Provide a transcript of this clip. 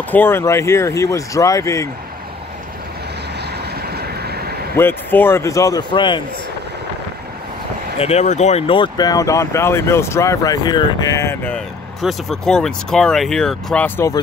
Corwine right here, he was driving with four of his other friends, and they were going northbound on Valley Mills Drive right here, and Christopher Corwine's car right here crossed over